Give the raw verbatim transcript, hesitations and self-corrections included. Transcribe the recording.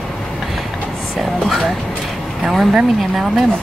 So now we're in Birmingham, Alabama.